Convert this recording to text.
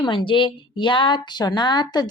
म्हणजे या क्षणात.